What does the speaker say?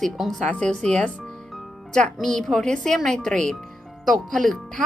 10 องศาเซลเซียส จะมีโพแทสเซียมไนเตรตตกผลึกเท่า